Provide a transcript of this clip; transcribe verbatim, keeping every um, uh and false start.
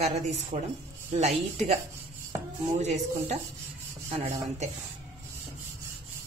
కర్ర తీసుకోవడం, లైట్గా మూవ్ చేసుకుంటా అనడం అంతే.